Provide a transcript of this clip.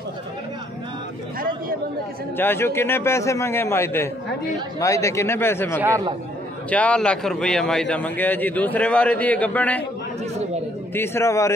चाचू, किन्ने पैसे मंगे मੱਝ ਦੇ? मੱਝ ਦੇ किन्ने पैसे मंगे? 4 लाख। 4 लाख रुपया मੱਝ ਦਾ ਮੰਗਿਆ जी। दूसरे वारे दी गब्बन है? तीसरे वारे। तीसरा वारे।